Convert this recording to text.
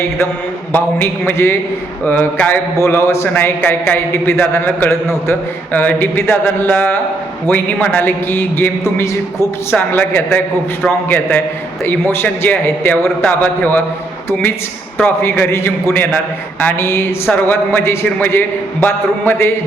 एकदम भावनिक, म्हणजे काय बोलावंसं नाही, काय काय डीपी दादांना कळत नव्हतं. डीपी दादांना वहिनी म्हणाले की गेम तुम्ही खूप चांगला खेळताय, खूप स्ट्रॉंग खेळताय, तर इमोशन जे आहे त्यावर ताबा ठेवा, तुम्हीच ट्रॉफी घरी जिंकून येणार. आणि सर्वात मजेशीर म्हणजे बाथरूममध्ये.